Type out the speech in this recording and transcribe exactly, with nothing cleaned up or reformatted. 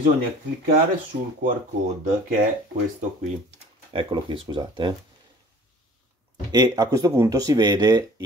Bisogna cliccare sul Q R code che è questo qui, eccolo qui, scusate, e a questo punto si vede.